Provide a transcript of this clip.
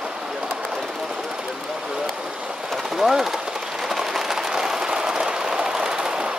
Il y a le manche de la. Ah, tu vois?